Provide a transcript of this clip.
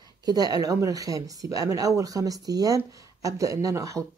كده العمر الخامس. يبقى من أول 5 أيام ابدأ ان أنا أحط.